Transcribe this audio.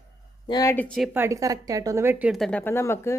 ഞാൻ അടിച്ച് പടി കറക്റ്റായിട്ടൊന്ന് വെട്ടിയെടുത്തിട്ടുണ്ട്. അപ്പം നമുക്ക്